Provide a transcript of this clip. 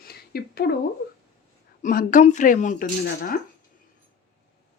ఇప్పుడు మగ్గం ఫ్రేమ్ ఉంటుంది కదా.